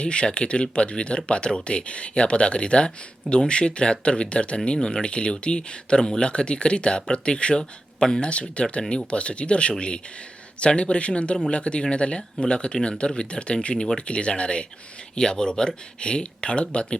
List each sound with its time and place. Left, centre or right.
0.0 s speech: left
8.3 s speech: left
15.1 s speech: left